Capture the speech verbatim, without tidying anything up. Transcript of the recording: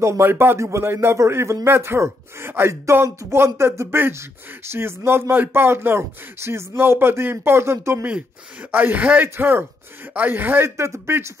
On my body when I never even met her. I don't want that bitch. She is not my partner. She is nobody important to me. I hate her. I hate that bitch.